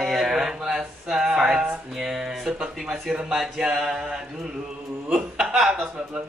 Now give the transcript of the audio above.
Ya. Gue merasa vibes-nya seperti masih remaja dulu. Tahun 90-an.